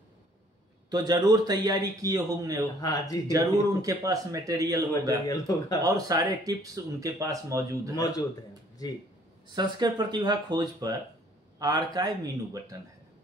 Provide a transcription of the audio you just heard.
तो जरूर तैयारी किए होंगे। हाँ जी, जरूर उनके पास मटेरियल होगा और सारे टिप्स उनके पास मौजूद है जी। संस्कृत प्रतिभा खोज पर आर्काइव मेनू बटन है।